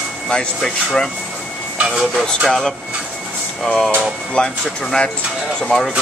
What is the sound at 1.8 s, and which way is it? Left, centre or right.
Speech, centre.